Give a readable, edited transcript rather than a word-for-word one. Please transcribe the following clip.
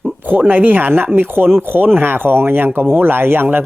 ในวิหารนะ มีคนค้นหาของอะหยังก็บ่ฮู้หลายอย่างแล้ว